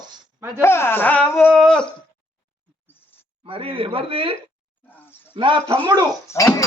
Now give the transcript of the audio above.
నావో. మరి ఇది ఎవరిది? నా తమ్ముడు.